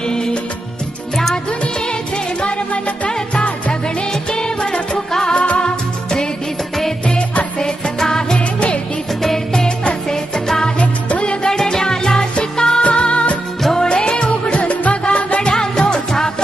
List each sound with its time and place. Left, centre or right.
0.0 s music: left
1.5 s music: left
3.1 s music: left
5.4 s music: left
7.6 s music: left
8.4 s music: left
9.2 s music: centre
10.8 s music: left
11.4 s music: left
15.4 s music: left